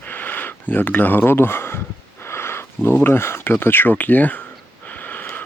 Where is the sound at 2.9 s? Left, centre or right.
Left.